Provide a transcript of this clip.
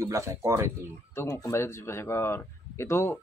17 ekor itu. Itu kembali 17 ekor. Itu.